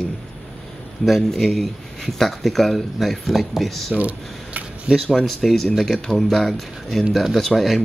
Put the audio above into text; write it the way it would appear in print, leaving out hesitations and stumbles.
Than a tactical knife like this. So this one stays in the get home bag, and that's why I